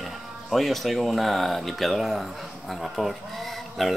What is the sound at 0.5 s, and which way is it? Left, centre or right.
Speech, centre.